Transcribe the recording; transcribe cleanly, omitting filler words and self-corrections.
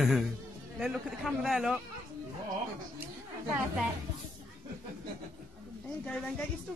Then look at the camera there, look. Perfect. There you go then, get your stuff.